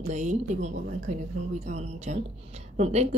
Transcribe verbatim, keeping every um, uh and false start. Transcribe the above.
ដេងដូចបងប្អូនបានឃើញនៅក្នុងវីដេអូហ្នឹងអញ្ចឹងរំដេង។